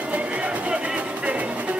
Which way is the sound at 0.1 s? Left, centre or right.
Right.